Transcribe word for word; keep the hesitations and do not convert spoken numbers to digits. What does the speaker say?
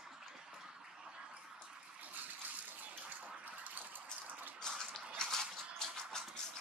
(no speech)